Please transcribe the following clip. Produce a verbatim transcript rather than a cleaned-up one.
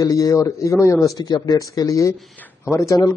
लिए और इग्नू यूनिवर्सिटी की अपडेट्स के लिए हमारे चैनल।